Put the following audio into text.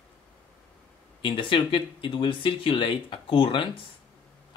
In the circuit, it will circulate a current.